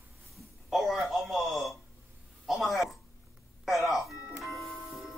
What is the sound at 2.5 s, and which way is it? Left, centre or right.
Speech, centre.